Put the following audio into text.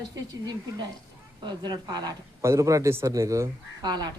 తెచ్చి దింపిండు పొద్దున పాలాట. 10 రూపాయలు అట్ట ఇస్తారు నీకు? పాలాట.